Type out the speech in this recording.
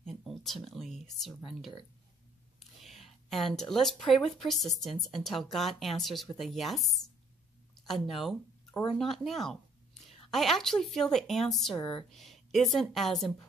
and ultimately surrendered. And let's pray with persistence until God answers with a yes, a no, or a not now. I actually feel the answer isn't as important.